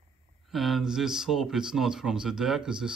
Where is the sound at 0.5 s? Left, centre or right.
Centre.